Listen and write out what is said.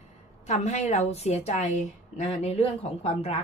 ทำให้เราเสียใจนะในเรื่องของความรัก